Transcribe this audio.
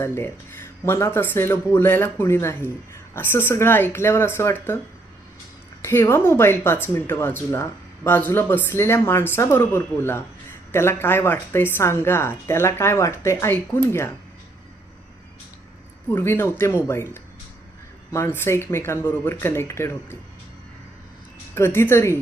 चालले आहेत, मनात असलेलं बोलायला कुणी नाही, असं सगळं ऐकल्यावर असं वाटतं, ठेवा मोबाईल 5 मिनटं बाजूला, बाजूला बसलेल्या माणसाबरोबर बोला, त्याला काय वाटतंय सांगा, त्याला काय वाटतंय ऐकून घ्या. पूर्वी नव्हते मोबाईल, माणसं एकमेकांबरोबर कनेक्टेड होती. कधीतरी.